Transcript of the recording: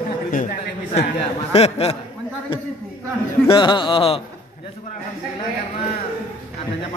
Mencari kesibukan. Ya syukur alhamdulillah karena adanya.